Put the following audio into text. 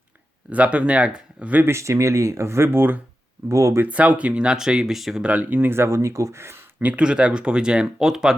Zapewne jak wy byście mieli wybór, byłoby całkiem inaczej, byście wybrali innych zawodników. Niektórzy, tak jak już powiedziałem, odpadli.